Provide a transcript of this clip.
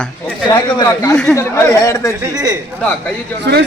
எடுத்தாச்சு.